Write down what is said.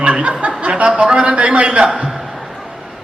മതി. ചേട്ടാ, പുക വരാൻ ടൈമായില്ല.